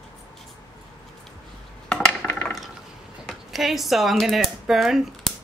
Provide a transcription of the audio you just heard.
Okay, so I'm gonna burn.